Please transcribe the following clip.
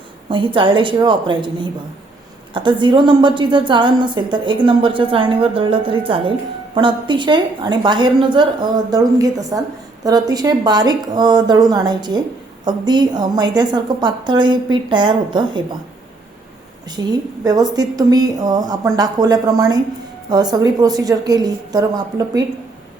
मग ही चाळल्याशिवाय वापरायची नाही. बघा, आता 0 नंबरची जर चाळण नसेल तर 1 नंबरच्या चाळणीवर दळलं तरी चालेल, पण अतिशय आणि बाहेरनं जर दळून घेत असाल तर अतिशय बारीक दळून आणायची आहे. अगदी मैद्यासारखं पातळ हे पीठ तयार होतं. हे पहा, अशी ही व्यवस्थित तुम्ही आपण दाखवल्याप्रमाणे सगळी प्रोसिजर केली तर आपलं पीठ.